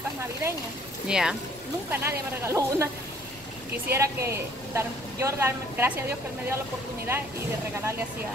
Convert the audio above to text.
Navideñas. Yeah. Nunca nadie me regaló una. Quisiera que yo darme, gracias a Dios que él me dio la oportunidad y de regalarle así.